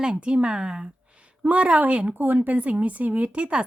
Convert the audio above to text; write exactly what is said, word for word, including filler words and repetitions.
หล่งที่มา เมื่อเราเห็นคุณเป็นสิ่งมีชีวิตที่ตัด